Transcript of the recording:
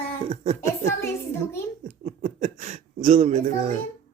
El sallayın siz de bakayım. Canım benim ya. Sallayın.